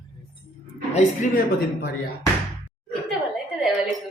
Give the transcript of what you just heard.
Ice cream ಏಪ ತಿನ್ಪರಿಯ? ಇತ್ತವಲ್ಲ, ಇತ್ತದೆ.